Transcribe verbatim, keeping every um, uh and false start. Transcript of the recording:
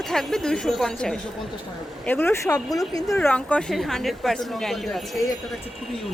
থাকবে দুইশো পঞ্চাশ। দুশো পঞ্চাশ টাকা করে। এগুলো সবগুলো কিন্তু রং কষের hundred percent guarantee পাচ্ছে। এই একটা থাকছে খুবই।